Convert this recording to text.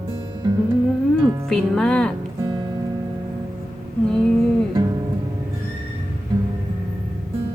ฟินมาก นี่